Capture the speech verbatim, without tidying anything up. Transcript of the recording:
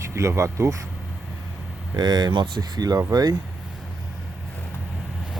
Kilowatów mocy chwilowej.